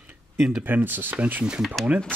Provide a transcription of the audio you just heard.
Independent suspension components.